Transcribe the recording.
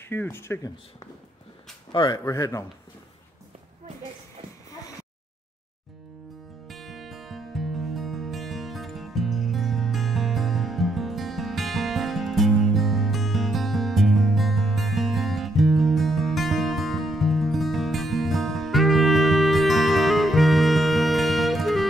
Huge chickens. All right, we're heading on.